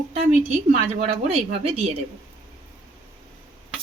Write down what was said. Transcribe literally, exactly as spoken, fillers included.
আমি ঠিক মাঝ বরাবর এইভাবে দিয়ে দেব।